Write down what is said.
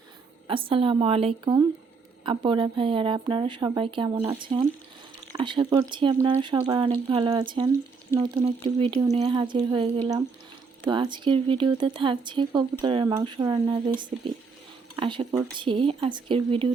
আসসালামু আলাইকুম আপুরা ভাইয়ারা, আপনারা সবাই কেমন আছেন? আশা করছি আপনারা সবাই অনেক ভালো আছেন। নতুন একটি ভিডিও নিয়ে হাজির হয়ে গেলাম। তো আজকের ভিডিওতে থাকছে কবুতরের মাংস রান্নার রেসিপি। আশা করছি আজকের ভিডিও।